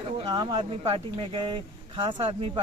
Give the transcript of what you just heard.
आम आदमी पार्टी में गए, खास आदमी।